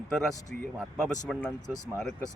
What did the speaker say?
आंतरराष्ट्रीय महात्मा बसवण्णांचं स्मारक कसं.